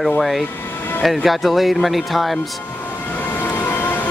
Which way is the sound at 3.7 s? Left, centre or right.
Left.